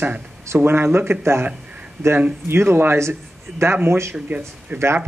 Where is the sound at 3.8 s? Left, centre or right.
Right.